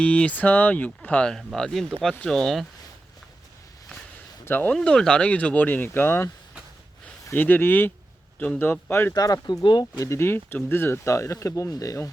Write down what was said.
2468 마디는 똑같죠. 자, 온도를 다르게 줘버리니까 얘들이 좀 더 빨리 따라 크고 얘들이 좀 늦어졌다, 이렇게 보면 돼요.